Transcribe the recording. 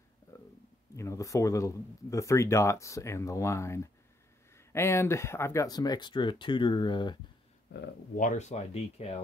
You know, the three dots and the line. And I've got some extra Tudor Waterslide decal.